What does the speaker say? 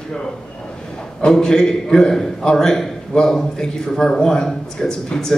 Okay, good. All right. Well, thank you for part one. Let's get some pizza.